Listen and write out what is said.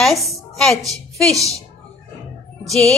S H, fish. J.